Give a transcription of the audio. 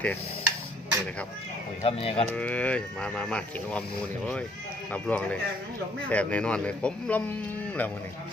เค นี่นะครับ คุยครับยังไงก่อน เอ้ย มามามากินอ่อมหนูนี่ โอ้ย รับรองเลย แซ่บแน่นอนเลย ขมลำแล้วมื้อนี้